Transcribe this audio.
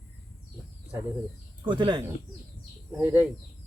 সাইডে করে। কইতেলেন? এইটাই।